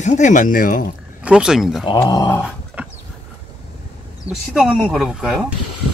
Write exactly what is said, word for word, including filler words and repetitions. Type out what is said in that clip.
상당히 많네요. 풀옵션입니다. 아, 뭐 시동 한번 걸어볼까요?